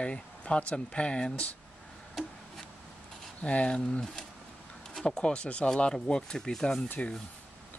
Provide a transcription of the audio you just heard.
Pots and pans, and of course there's a lot of work to be done to